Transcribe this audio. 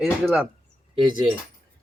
এই যে দিলাম। এই যে।